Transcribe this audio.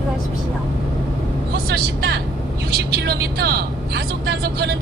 하십시오. 헛설 식당 60km 과속 단속하는.